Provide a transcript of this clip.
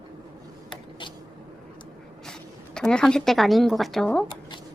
전혀 30대가 아닌 것 같죠?